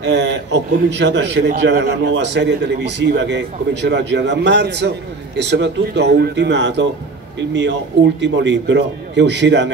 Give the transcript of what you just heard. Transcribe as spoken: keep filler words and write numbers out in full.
Eh, ho cominciato a sceneggiare la nuova serie televisiva che comincerò a girare a marzo e soprattutto ho ultimato il mio ultimo libro che uscirà nel